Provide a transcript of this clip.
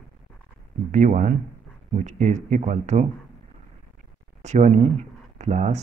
B1, which is equal to 20 plus.